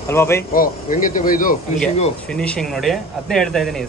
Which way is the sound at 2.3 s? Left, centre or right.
Centre.